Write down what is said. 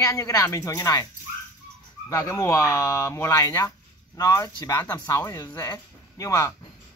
Như cái đàn bình thường như này, và cái mùa này nhá, nó chỉ bán tầm 6 thì dễ, nhưng mà.